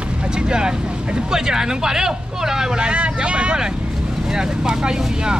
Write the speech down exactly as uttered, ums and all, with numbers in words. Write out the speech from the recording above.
啊，七只来，还是八只来，两百了，过来无来，两百块来。哎呀，这百块有利啊。